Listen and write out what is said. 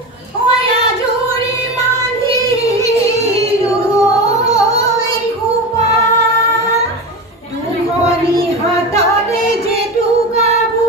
ঐ আজুৰি বান্ধিলো ঐ খোপা, দুখনি হাততে জেতুকা।